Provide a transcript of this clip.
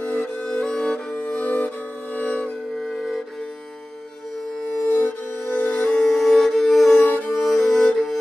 (no speech)